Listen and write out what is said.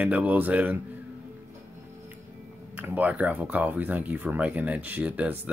007. Black Rifle Coffee, thank you for making that shit. That's